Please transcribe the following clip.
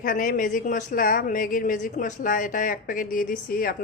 এখানে ম্যাজিক মশলা, ম্যাগির ম্যাজিক মশলা, এটা এক প্যাকেট দিয়ে দিচ্ছি।